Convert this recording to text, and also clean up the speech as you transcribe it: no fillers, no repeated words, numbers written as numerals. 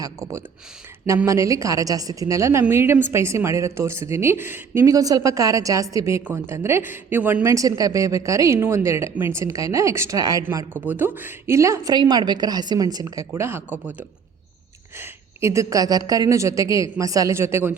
ಹಾಕ್ಕೋಬೋದು. ನಮ್ಮ ಮನೇಲಿ ಖಾರ ಜಾಸ್ತಿ ತಿನ್ನಲ್ಲ, ನಾನು ಮೀಡಿಯಮ್ ಸ್ಪೈಸಿ ಮಾಡಿರೋದು ತೋರಿಸಿದ್ದೀನಿ. ನಿಮಗೊಂದು ಸ್ವಲ್ಪ ಖಾರ ಜಾಸ್ತಿ ಬೇಕು ಅಂತಂದರೆ ನೀವು ಒಣಮೆಣ್ಸಿನ್ಕಾಯಿ ಬೇಯಬೇಕಾದ್ರೆ ಇನ್ನೂ ಒಂದೆರಡು ಮೆಣಸಿನ್ಕಾಯಿನ ಎಕ್ಸ್ಟ್ರಾ ಆ್ಯಡ್ ಮಾಡ್ಕೋಬೋದು. ಇಲ್ಲ ಫ್ರೈ ಮಾಡಬೇಕಾದ್ರೆ ಹಸಿ ಮೆಣಸಿನ್ಕಾಯಿ ಕೂಡ ಹಾಕ್ಕೋಬೋದು. ಇದಕ್ಕೆ ತರಕಾರಿನೂ ಜೊತೆಗೆ ಮಸಾಲೆ ಜೊತೆಗೆ.